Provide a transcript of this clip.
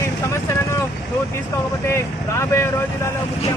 సమస్యలను నువ్వు తీసుకోకపోతే రాబోయే రోజులలో ముఖ్యమంత్రి.